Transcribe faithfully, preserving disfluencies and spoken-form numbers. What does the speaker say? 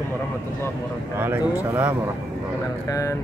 Warahmatullahi wabarakatuh. Waalaikumsalam warahmatullahi wabarakatuh. Perkenalkan.